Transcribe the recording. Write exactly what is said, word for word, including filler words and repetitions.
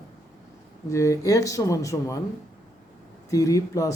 যে এক্স সমান সমান three plus.